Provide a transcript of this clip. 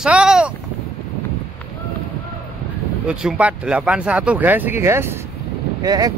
Masuk. 7481 guys iki guys. Kayak.